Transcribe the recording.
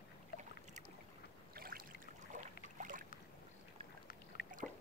(no speech)